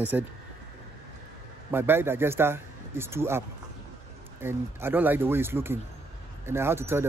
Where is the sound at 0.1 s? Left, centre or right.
Centre.